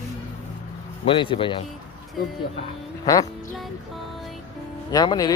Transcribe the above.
มื้อนี้สิไปหยัง รูปเสื้อผ้า ฮะ ยังมันนี่.